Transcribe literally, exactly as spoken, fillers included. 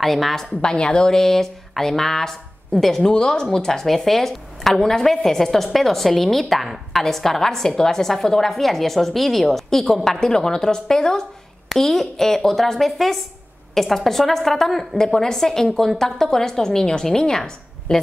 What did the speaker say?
Además, bañadores, además desnudos muchas veces. Algunas veces estos pedos se limitan a descargarse todas esas fotografías y esos vídeos y compartirlo con otros pedos, y eh, otras veces estas personas tratan de ponerse en contacto con estos niños y niñas. Les